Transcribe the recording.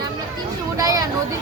আমরা 300 ফুট আইয়া নদীর।